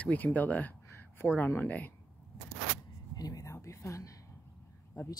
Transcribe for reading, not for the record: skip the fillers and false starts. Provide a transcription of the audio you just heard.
We can build a fort on one day. Anyway, that would be fun. Love you.